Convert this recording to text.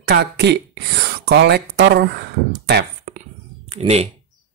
Kaki kolektor tap. Ini.